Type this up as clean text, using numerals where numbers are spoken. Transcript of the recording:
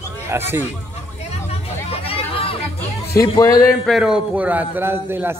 Así. Sí pueden, pero por atrás de las